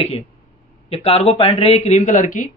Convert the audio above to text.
देखिए ये cargo pant रहेगी क्रीम कलर की।